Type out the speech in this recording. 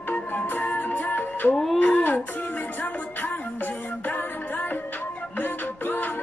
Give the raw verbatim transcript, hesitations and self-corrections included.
Ooh.